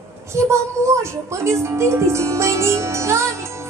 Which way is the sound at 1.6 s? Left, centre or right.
Right.